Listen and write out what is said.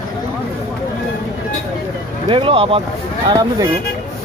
देख लो आप आराम से देख लो।